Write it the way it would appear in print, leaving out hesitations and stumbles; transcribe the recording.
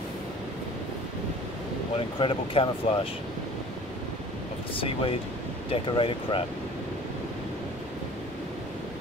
What incredible camouflage of the seaweed decorated crab.